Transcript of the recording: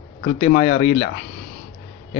കൃത്യമായി അറിയില്ല.